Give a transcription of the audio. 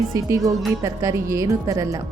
ಸಿಟಿಗೆ ಹೋಗಿ ತರಕಾರಿ ಏನೂ ತರಲ್ಲ.